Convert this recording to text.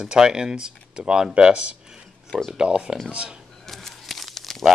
And Titans, Davone Bess for the Dolphins.